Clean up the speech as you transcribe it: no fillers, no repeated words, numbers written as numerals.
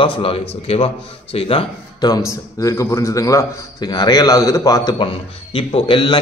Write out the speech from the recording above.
Of log x, ஓகேவா? So இதுதான் terms. இது வரைக்கும் புரிஞ்சுதுங்களா? ஸோ இங்கே நிறைய லாக் இருக்குது, பார்த்து பண்ணணும். இப்போ எல்லாம்.